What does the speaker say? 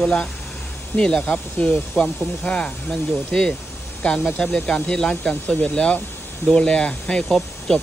ธุระ นี่แหละครับคือความคุ้มค่ามันอยู่ที่การมาใช้บริการที่ร้านจันทร์เสเวตแล้วดูแลให้ครบจบ